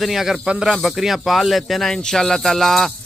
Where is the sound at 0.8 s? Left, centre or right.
Centre.